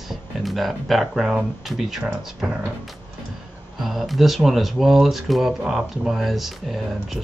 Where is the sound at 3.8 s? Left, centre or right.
Centre.